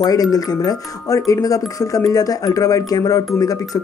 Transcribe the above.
Wide angle camera है और 8 megapixel का मिल जाता है ultra wide camera और 2 मेगापिक्सल।